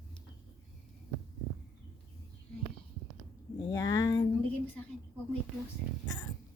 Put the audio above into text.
Ayan. Bigay mo sa akin. Huwag mo i-close.